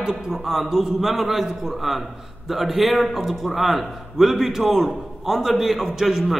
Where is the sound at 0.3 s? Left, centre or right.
Centre.